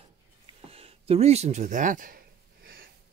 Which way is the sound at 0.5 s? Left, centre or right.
Right.